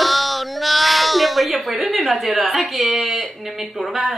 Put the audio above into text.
လၢပှဲၤယဲၢ်ပှဲၤတန့ၣ်နီၤကဲဒီး နာ်က့ နမ့ၢ်တိၢ်တဘၣ်